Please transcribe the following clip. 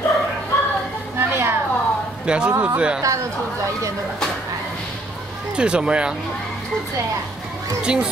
哪里啊？两只兔子呀。大的兔子啊，一点都不可爱。这是什么呀？兔子呀。金。